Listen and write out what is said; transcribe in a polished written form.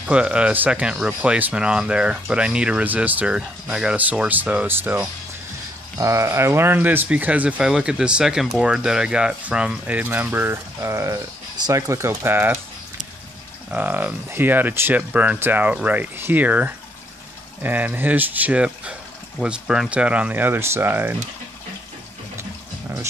Put a second replacement on there, but I need a resistor. I gotta source those still. I learned this because if I look at the second board that I got from a member, Cyclicopath, he had a chip burnt out right here, and his chip was burnt out on the other side. I was